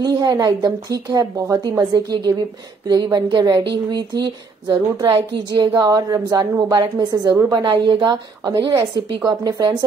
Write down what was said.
है ना एकदम ठीक है, बहुत ही मज़े की ये ग्रेवी बन के रेडी हुई थी। ज़रूर ट्राई कीजिएगा और रमज़ान मुबारक में इसे ज़रूर बनाइएगा और मेरी रेसिपी को अपने फ्रेंड्स।